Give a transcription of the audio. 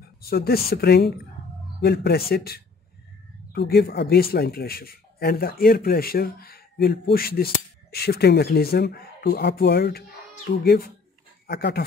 So this spring will press it to give a baseline pressure, and the air pressure will push this shifting mechanism to upward to give a cutoff.